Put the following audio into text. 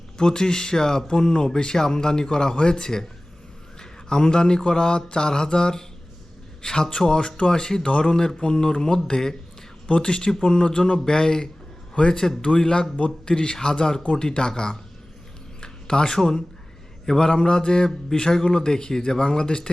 25 পণ্য বেশি আমদানি করা হয়েছে। আমদানি করা 4788 ধরনের পণ্যর মধ্যে 25টি পণ্যের জন্য ব্যয় হয়েছে 2,32,000 কোটি টাকা। তো আসুন এবার আমরা যে বিষয়গুলো দেখি যে বাংলাদেশ।